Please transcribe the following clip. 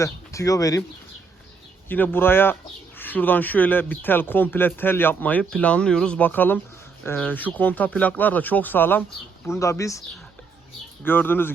Tüyo vereyim. Yine buraya şuradan şöyle bir tel, komple tel yapmayı planlıyoruz. Bakalım, şu konta plaklar da çok sağlam. Bunu da biz gördüğünüz